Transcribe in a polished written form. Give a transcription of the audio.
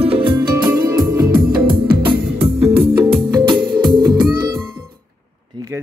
ٹھیک ہے۔